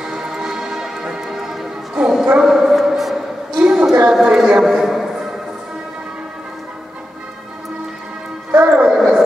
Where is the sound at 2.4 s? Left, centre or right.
Centre.